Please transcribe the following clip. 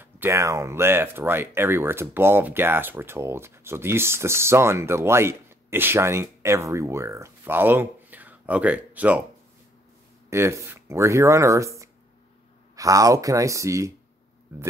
Down, left, right, everywhere. It's a ball of gas, we're told. So the sun, the light is shining everywhere. Follow? Okay, so if we're here on Earth, how can I see